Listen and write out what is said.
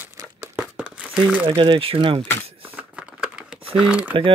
See, I got extra gnome pieces. See, I got